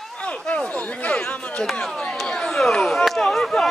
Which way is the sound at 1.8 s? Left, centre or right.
Centre.